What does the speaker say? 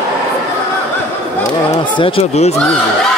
Bora lá, 7-2 mesmo.